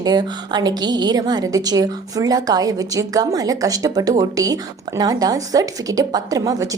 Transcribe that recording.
அன்னைக்கு ஈரமா இருந்துச்சு. ஃபுல்லா காய வச்சு கம்மால கஷ்டப்பட்டு ஒட்டி நான் தான் சர்டிபிகேட்டை பத்திரமா வச்சு.